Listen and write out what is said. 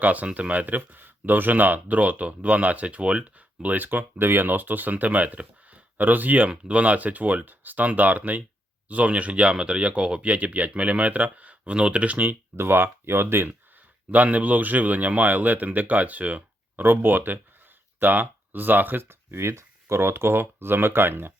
см, довжина дроту 12 вольт близько 90 см. Роз'єм 12 вольт стандартний, зовнішній діаметр якого 5,5 мм, внутрішній 2,1. Даний блок живлення має LED-індикацію роботи та захист від короткого замикання.